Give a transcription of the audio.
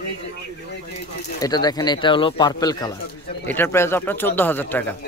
এটা দেখেন, এটা হলো পার্পেল কালার, এটার প্রাইস আপনার 14,000 টাকা।